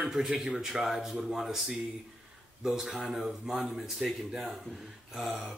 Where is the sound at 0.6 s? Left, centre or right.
Centre.